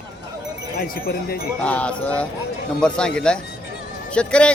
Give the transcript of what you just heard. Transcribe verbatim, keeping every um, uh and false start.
ऐंशी पर्यंत द्यायची. हा, असं नंबर सांगितलाय. शेतकरी आहे.